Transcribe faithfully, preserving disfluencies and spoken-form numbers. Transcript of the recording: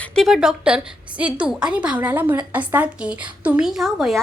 तेव्हा डॉक्टर सिद्धू आणि भावनाला म्हणत असतात की तुम्ही ह्या वयात.